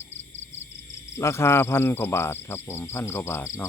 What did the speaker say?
ราคา1,000กว่าบาทครับผม1,000กว่าบาทเนาะ